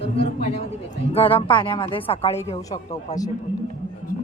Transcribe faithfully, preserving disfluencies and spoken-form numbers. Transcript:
गरम पाण्यामध्ये सकाळी घेऊ शकतो उपाशी पोटी.